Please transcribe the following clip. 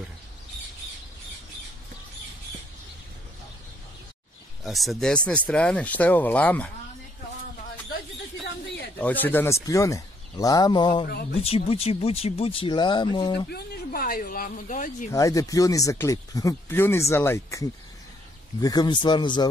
A sa desne strane, šta je ovo, lama? A, neka lama, ali dođi da ti dam da jedeš. Hoće da nas pljune. Lamo, bući, bući, bući, bući, lamo. Hoćeš da pljuniš baju, lamo, dođi. Ajde, pljuni za klip, pljuni za like. Neka mi stvarno.